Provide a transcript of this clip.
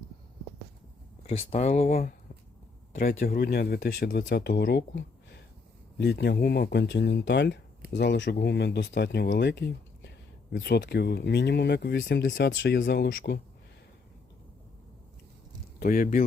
Рестайлова, 3 грудня 2020 року. Літня гума Continental. Залишок гуми достатньо великий. Відсотків мінімум як 80 ще є залишку. То є білий.